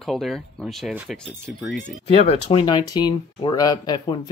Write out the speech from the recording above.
Cold air. Let me show you how to fix it. Super easy. If you have a 2019 or up F-150